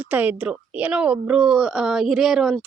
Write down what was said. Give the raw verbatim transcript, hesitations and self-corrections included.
ಇದ್ದರು. ಏನೋ ಒಬ್ಬರು ಹಿರಿಯರು ಅಂತ.